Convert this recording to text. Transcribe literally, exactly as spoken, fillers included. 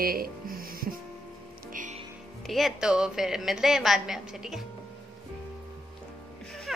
ठीक है, तो फिर मिलते हैं बाद में आपसे, ठीक है।